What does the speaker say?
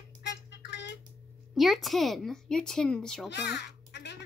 Technically. You're 10. You're 10 in this roleplay. Yeah, and this